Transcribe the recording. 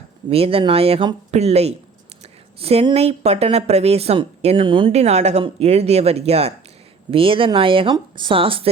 வேதநாயகம் பிள்ளை. சென்னை பட்டண பிரவேசம் என்னும் நொண்டி நாடகம் எழுதியவர் யார்? வேதநாயகம் சாஸ்திரி.